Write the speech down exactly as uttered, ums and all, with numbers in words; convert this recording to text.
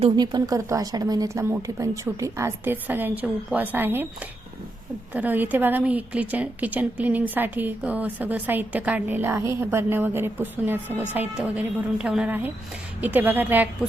दोन्ही पण करतो आषाढ महिन्यातला, मोठी पण छोटी. आज तेच सगळ्यांचे उपवास आहे. तर इथे बघा, मी किचन किचन क्लिनिंगसाठी सगळं साहित्य काढलेलं आहे. हे बरण्या वगैरे पुसून यात सगळं साहित्य वगैरे भरून ठेवणार आहे. इथे बघा, रॅक पुस.